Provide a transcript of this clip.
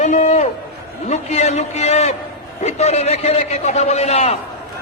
কোনো লুকিয়ে লুকিয়ে ভিতরে রেখে রেখে কথা বলি না।